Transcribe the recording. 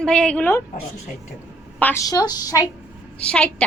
ভাইয়া এগুলোর? 560 টাকা। 560।